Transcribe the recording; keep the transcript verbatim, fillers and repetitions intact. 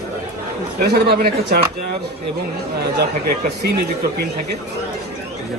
এর সাথে পাবেন একটা চার্জার এবং আহ, যা থাকে একটা সিম ইজেক্টর পিন থাকে। এই যে।